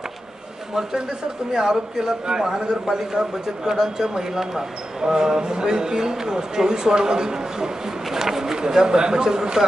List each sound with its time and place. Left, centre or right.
1.5 s speech: right